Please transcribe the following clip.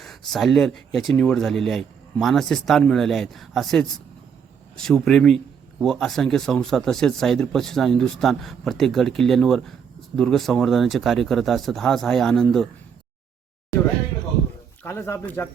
साल्हेर याची निवड झालेली आहे, मानाचे स्थान मिळाले आहेत. असेच शिवप्रेमी व असंख्य संस्था तसेच सह्याद्री प्रतिष्ठान हिंदुस्थान प्रत्येक गड किल्ल्यांवर दुर्ग संवर्धनाचे कार्य करत असतात. हाच आहे आनंद. कालच आपले.